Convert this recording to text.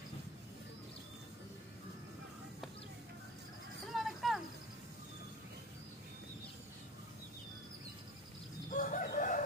Assalamualaikum.